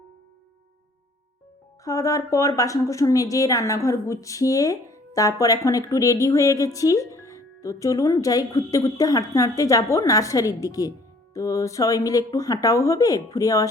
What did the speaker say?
খাওয়া দাওয়ার পর বাসন কোসন মেজে রান্নাঘর গুছিয়ে তারপর এখন একটু রেডি হয়ে গেছি। তো চলুন যাই, ঘুরতে ঘুরতে হাঁটতে হাঁটতে যাব নার্সারির দিকে। তো সবাই মিলে একটু হাঁটাও হবে, ঘুরে।